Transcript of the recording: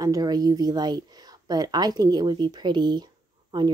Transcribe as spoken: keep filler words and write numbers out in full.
under a U V light, but I think it would be pretty on your